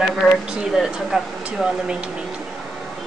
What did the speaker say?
Whatever key that it's hooked up to on the Makey Makey.